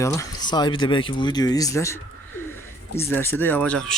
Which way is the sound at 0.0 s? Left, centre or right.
Centre.